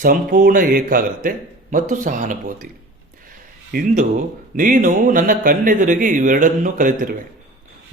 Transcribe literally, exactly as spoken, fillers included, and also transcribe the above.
ಸಂಪೂರ್ಣ ಏಕಾಗ್ರತೆ ಮತ್ತು ಸಹಾನುಭೂತಿ. ಇಂದು ನೀನು ನನ್ನ ಕಣ್ಣೆದುರಿಗೆ ಇವೆರಡನ್ನೂ ಕಲಿತಿರುವೆ.